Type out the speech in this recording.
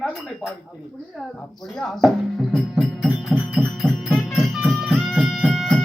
உன்னை பாவிக்கிறேன். அப்படியே.